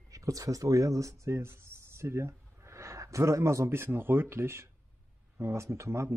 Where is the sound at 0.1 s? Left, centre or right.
Right.